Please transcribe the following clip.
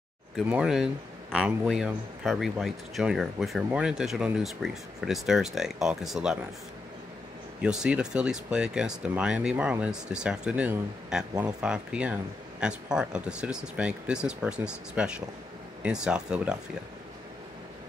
Good morning. I'm William Perry White Jr. with your morning digital news brief for this Thursday, August 11th. You'll see the Phillies play against the Miami Marlins this afternoon at 1:05 p.m. as part of the Citizens Bank Business Persons Special in South Philadelphia.